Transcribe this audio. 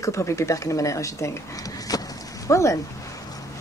Will probably be back in a minute, I should think. Well then.